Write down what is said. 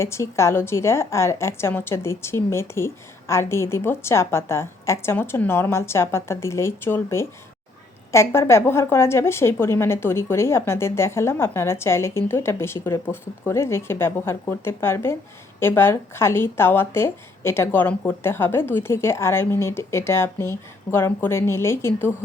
দিচ্ছি কালো জিরা আর 1 চামচ দিচ্ছি মেথি, আর দিয়ে দিব চা পাতা। 1 চামচ নর্মাল চা পাতা দিলেই চলবে। একবার ব্যবহার করা যাবে সেই পরিমাণে তৈরি করেই আপনাদের দেখালাম। আপনারা চাইলে কিন্তু এটা বেশি করে প্রস্তুত করে রেখে ব্যবহার করতে পারবেন। এবার খালি তাওয়াতে এটা গরম করতে হবে। 2 থেকে 2.5 মিনিট এটা আপনি গরম করে নিলেই কিন্তু।